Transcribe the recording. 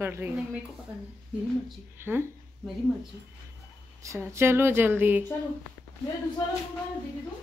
कर रही हो? नहीं, मेरे को पता नहीं, मेरी मर्जी। हाँ? मेरी मर्जी। अच्छा चलो जल्दी। चलो, मेरा दूसरा वाला फोन कहाँ है दीदी?